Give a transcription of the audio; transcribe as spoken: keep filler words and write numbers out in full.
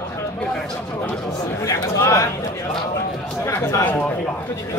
两个穿，两个穿。